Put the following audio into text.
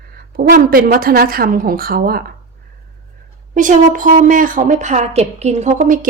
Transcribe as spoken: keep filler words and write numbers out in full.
เพราะว่ามันเป็นวัฒนธรรมของเขาอะ ไม่ใช่ว่าพ่อแม่เขาไม่พาเก็บกินเขาก็ไม่เก็บ